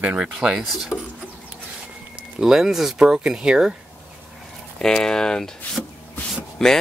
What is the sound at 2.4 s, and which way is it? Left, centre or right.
Speech, centre.